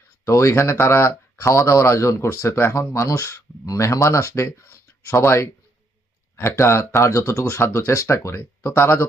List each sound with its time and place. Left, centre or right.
0.3 s speech: left